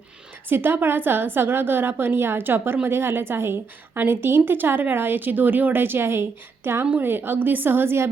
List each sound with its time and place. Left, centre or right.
0.4 s a woman's voice: right